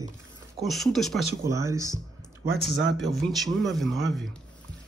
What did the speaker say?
Consultas particulares, WhatsApp é o 2199.